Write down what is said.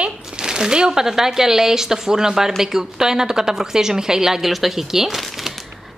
Δύο πατατάκια λέει στο φούρνο barbecue. Το ένα το καταβροχθίζει ο Μιχαήλ Άγγελος, το έχει εκεί.